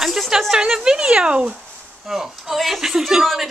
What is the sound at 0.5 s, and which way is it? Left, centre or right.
Speech, centre.